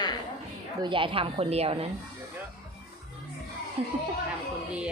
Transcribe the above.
ดูยายทำคนเดียวนะ ทำคนเดียว